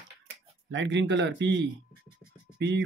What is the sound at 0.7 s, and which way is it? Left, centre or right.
Speech, right.